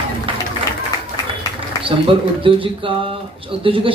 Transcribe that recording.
100 उद्योजिका.